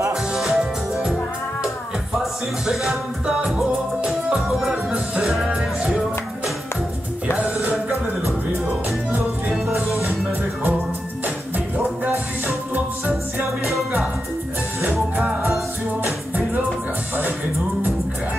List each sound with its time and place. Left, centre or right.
0.1 s music: centre
2.7 s music: centre
4.9 s music: centre
5.3 s music: centre
9.8 s music: right
11.2 s music: right
14.9 s music: centre